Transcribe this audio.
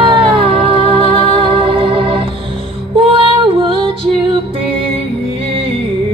Where would you be?